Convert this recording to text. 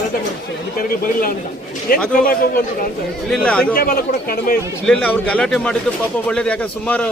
ಅಧಿಕಾರಿಗಳು ಬರಿಲ್ಲ ಅಂತ ಏನ್ ಕ್ರಮ ಹೋಗುವಂತದ್ದು ಅಂತ? ಇಲ್ಲ, ಸಂಖ್ಯಾಬಲ ಕೂಡ ಕಡಿಮೆ ಇತ್ತು. ಇಲ್ಲ, ಅವ್ರು ಗಲಾಟೆ ಮಾಡಿದ್ದು ಪಾಪ ಒಳ್ಳೇದು. ಯಾಕಂದ್ರೆ ಸುಮಾರು.